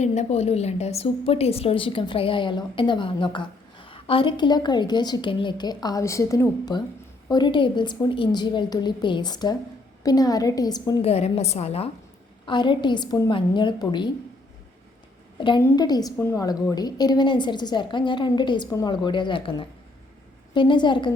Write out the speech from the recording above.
എണ്ണ പോലും ഇല്ലാണ്ട് സൂപ്പർ ടേസ്റ്റിലൊരു ചിക്കൻ ഫ്രൈ ആയാലോ എന്ന് വാ നോക്കാം. 1/2 കിലോ കഴുകിയ ചിക്കനിലേക്ക് ആവശ്യത്തിന് ഉപ്പ്, 1 ടേബിൾ സ്പൂൺ ഇഞ്ചി വെളുത്തുള്ളി പേസ്റ്റ്, പിന്നെ 1/2 ടീസ്പൂൺ ഗരം മസാല, 1/2 ടീസ്പൂൺ മഞ്ഞൾപ്പൊടി, 2 ടീസ്പൂൺ മുളക് പൊടി. എരിവിനനുസരിച്ച് ചേർക്കാം. ഞാൻ 2 ടീസ്പൂൺ മുളക് പൊടിയാണ് ചേർക്കുന്നത്. പിന്നെ ചേർക്കുന്നത്